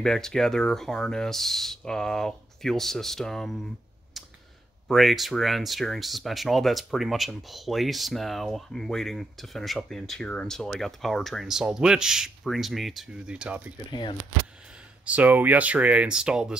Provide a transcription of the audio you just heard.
Back together, harness, fuel system, brakes, rear end, steering, suspension, all that's pretty much in place now. I'm waiting to finish up the interior until I got the powertrain installed, which brings me to the topic at hand. So yesterday I installed this